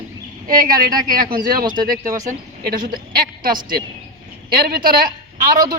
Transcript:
এই গাড়িটাকে এখন যে অবস্থায় দেখতে পাচ্ছেন, এটা শুধু একটা স্টেপ, এর ভিতরে আরো।